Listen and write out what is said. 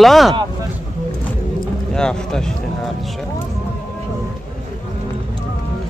Я ҳафта шуда ҳардуша.